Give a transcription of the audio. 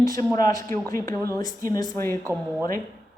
Інші мурашки укріплювали стіни своєї комори.